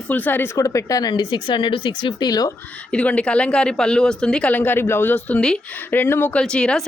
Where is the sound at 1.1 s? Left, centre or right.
Left.